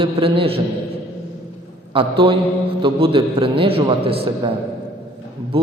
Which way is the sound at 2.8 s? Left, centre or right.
Right.